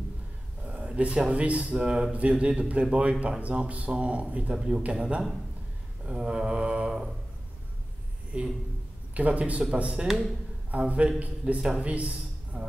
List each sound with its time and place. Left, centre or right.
0.7 s a sound: right
1.3 s speech: right
6.0 s mantra: centre
8.3 s speech: right
10.7 s speech: right